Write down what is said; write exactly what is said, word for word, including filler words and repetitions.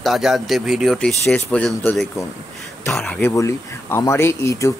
তা জানতে ভিডিওটি শেষ পর্যন্ত দেখুন। তার আগে বলি, আমার এই ইউটিউব।